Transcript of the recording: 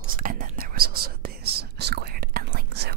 And then there was also this squared endling. So.